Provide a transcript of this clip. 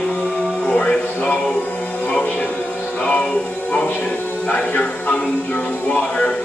4. It's slow motion, like you're underwater.